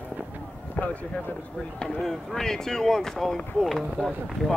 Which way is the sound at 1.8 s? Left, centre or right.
Centre.